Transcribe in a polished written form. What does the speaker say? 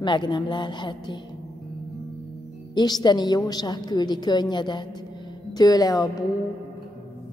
Meg nem lelheti. Isteni jóság küldi könnyedet, tőle a bú.